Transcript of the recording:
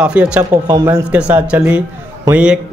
काफ़ी अच्छा परफॉर्मेंस के साथ चली। वहीं एक।